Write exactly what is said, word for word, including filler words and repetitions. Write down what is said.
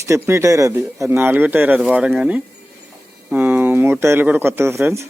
Stepney tyre అది అది నాలుగో టైర్ అది వాడం కానీ మూడు టైర్లు కూడా కొత్తవి ఫ్రెండ్స్.